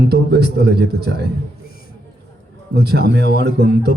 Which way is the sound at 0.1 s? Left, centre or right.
Right.